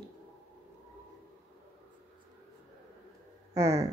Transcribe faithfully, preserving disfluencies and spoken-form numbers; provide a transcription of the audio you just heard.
二。